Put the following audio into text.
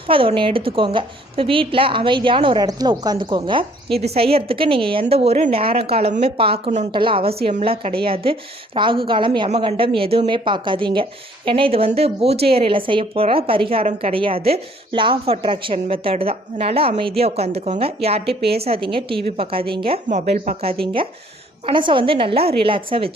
இப்போ அதை ஒன்று எடுத்துக்கோங்க. இப்போ வீட்டில் அமைதியான ஒரு இடத்துல உட்காந்துக்கோங்க. இது செய்யறதுக்கு நீங்கள் எந்த ஒரு நேரம் காலமுமே பார்க்கணுன்ட்டுலாம் அவசியம்லாம் கிடையாது. ராகு காலம் யமகண்டம் எதுவுமே பார்க்காதீங்க. ஏன்னா இது வந்து பூஜை அறையில் செய்ய போகிற பரிகாரம் கிடையாது. Law of attraction method தான். அதனால் அமைதியாக உட்காந்துக்கோங்க. யார்கிட்டையும் பேசாதீங்க, டிவி பார்க்காதீங்க, மொபைல் பார்க்காதீங்க. மனசை வந்து நல்லா ரிலாக்ஸாக வச்சு.